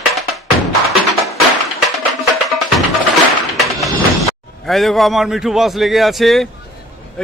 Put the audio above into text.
এই দেখো আমার মিঠু বাস লেগে আছে।